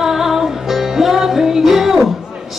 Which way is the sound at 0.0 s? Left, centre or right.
Centre.